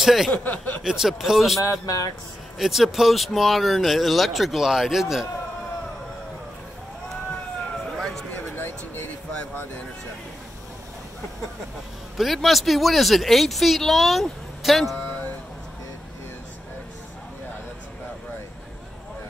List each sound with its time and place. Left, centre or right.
0.0 s speech: centre
0.3 s speech: left
0.8 s speech: centre
1.6 s speech: left
2.6 s speech: centre
7.8 s a sound: centre
8.5 s a sound: left
12.2 s speech: centre